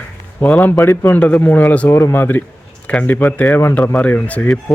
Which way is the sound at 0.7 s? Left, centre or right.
Left.